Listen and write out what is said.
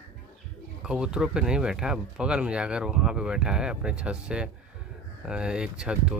कबूतरों पे नहीं बैठा, बगल में जाकर वहाँ पे बैठा है अपने छत से एक छत दो।